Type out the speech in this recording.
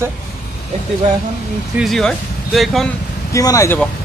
এক্টিভা এখন 3G হয়। তো এইখন কিমান আহি যাব?